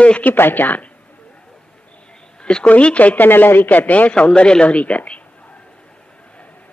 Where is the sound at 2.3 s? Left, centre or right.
Centre.